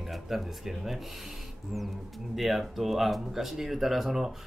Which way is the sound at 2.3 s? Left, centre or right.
Centre.